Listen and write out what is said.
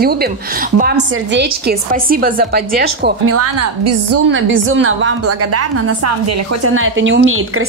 Любим. Вам сердечки, спасибо за поддержку. Милана безумно-безумно вам благодарна. На самом деле, хоть она это не умеет красиво.